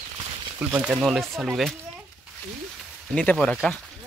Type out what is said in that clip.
Disculpen que no les saludé. Venite por acá.